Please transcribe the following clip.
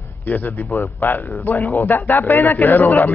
Y ese tipo de Bueno, da pena que nosotros.